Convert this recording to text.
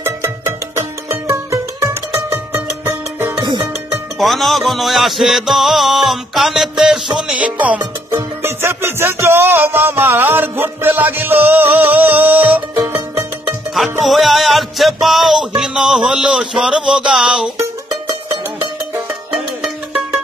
ঘন ঘন আসে দম, কানেতে শুনি কম, পিছে পিছে যম আমার ঘুরতে লাগিল। খাটু হয়ে আসছে পাও, হীন হলো সর্বগাঁও।